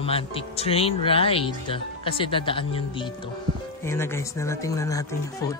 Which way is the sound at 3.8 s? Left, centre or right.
Centre.